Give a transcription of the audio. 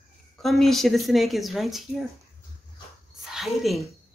Come, Meeshie, the snake is right here. It's hiding.